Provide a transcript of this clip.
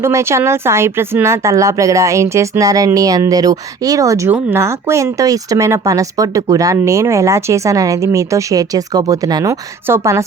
To my channel Sai Prasanna Tallapragada. ఏం చేస్తున్నారండి అందరూ? ఈరోజు నాకు ఎంతో ఇష్టమైన పనసపొట్టు కూర నేను ఎలా చేశాను అనేది మీతో షేర్ చేసుకోబోతున్నాను. సో